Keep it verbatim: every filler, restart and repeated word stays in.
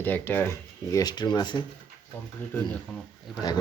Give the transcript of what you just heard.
এটা একটা guest room আছে। কমপ্লিট হয়নি এখনো। এখন।